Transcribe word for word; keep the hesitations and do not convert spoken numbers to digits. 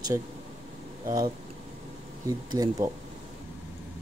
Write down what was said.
Check at head clean po.